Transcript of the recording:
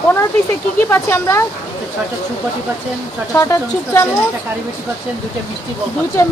15 পিসে কি কি পাচ্ছি আমরা? ছটা স্যুপ বাটি পাচ্ছেন, ছটা স্যুপ চামচ, একটা কারি বাটি পাচ্ছেন, দুইটা মিষ্টি বল, দুইটা।